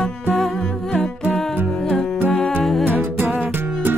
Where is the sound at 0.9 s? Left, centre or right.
Centre.